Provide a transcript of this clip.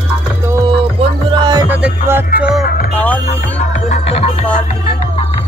তো বন্ধুরা, এটা দেখতে পাচ্ছ power music, Purushottampur power music.